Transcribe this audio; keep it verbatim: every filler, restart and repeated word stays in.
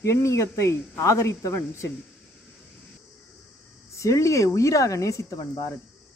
பெண்ணியத்தை ஆதரித்தவன் Shelley. ஷெல்லியை உயிராக நேசித்தவன் பாரதி.